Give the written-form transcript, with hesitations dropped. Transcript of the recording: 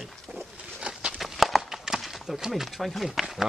So come in, try and come in.